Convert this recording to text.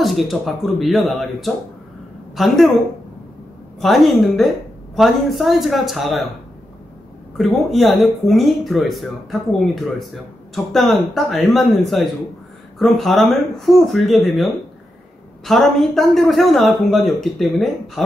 떨어지겠죠. 밖으로 밀려나가겠죠. 반대로 관이 있는데 관이 사이즈가 작아요. 그리고 이 안에 공이 들어있어요. 탁구공이 들어있어요. 적당한 딱 알맞는 사이즈로. 그럼 바람을 후 불게 되면 바람이 딴 데로 새어나갈 공간이 없기 때문에 바로